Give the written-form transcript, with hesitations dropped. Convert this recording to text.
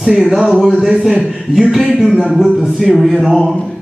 See, in other words, they said, you can't do nothing with the Syrian army.